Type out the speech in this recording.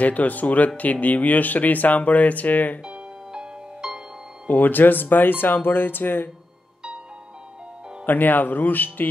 તો સુરતથી દિવ્યશ્રી સાંભળે છે, ઓજસભાઈ સાંભળે છે, અને આ વૃષ્ટિ.